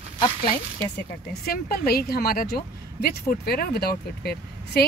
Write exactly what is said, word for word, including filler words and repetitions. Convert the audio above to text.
Up climb कैसे करते हैं। सिंपल वही हमारा जो विथ फुटवेयर और without footwear same.